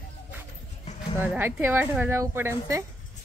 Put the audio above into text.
તો હાથે વાઢવા જવું પડે એમ છે.